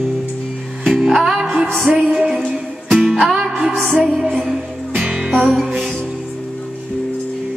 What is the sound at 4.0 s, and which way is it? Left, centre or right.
Music, centre.